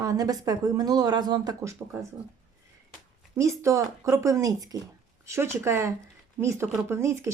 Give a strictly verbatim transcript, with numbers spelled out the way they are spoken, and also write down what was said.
Небезпекою. Минулого разу вам також показувала. Місто Кропивницький. Що чекає місто Кропивницький?